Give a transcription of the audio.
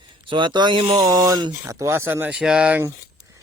So ato ang himuon, atuasan na siyang.